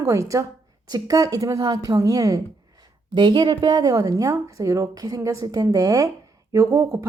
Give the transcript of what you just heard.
거 있죠? 직각 이등변 삼각형 1 4개를 빼야 되거든요. 그래서 이렇게 생겼을 텐데 요거.